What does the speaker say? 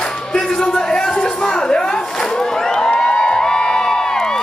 Das ist unser erstes Mal, ja?